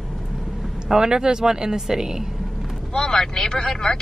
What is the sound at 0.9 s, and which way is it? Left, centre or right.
Speech, right.